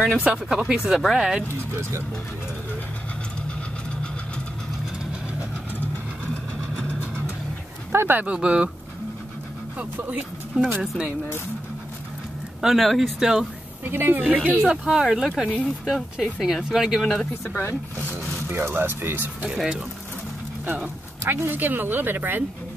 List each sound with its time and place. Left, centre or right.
0.2 s speech: centre
0.9 s speech: centre
7.9 s a sound: right
8.2 s speech: centre
9.8 s speech: right
10.8 s speech: centre
12.6 s speech: centre
13.8 s speech: right
14.9 s speech: centre
18.5 s speech: right
19.4 s speech: centre
21.2 s speech: right